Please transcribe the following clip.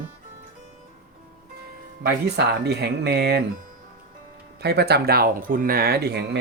ใบที่ 3 The Hangman ไพ่ประจำดาวของคุณนะ The Hangman.